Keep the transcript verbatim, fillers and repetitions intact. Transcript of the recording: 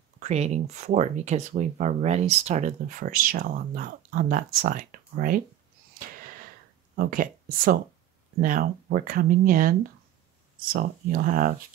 creating four because we've already started the first shell on that, on that side, right? Okay, so now we're coming in. So you'll have